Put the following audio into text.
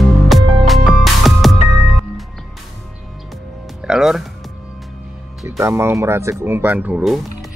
Ya lur, kita mau meracik umpan dulu.